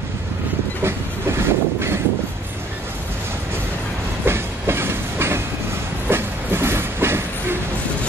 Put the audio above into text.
(no speech)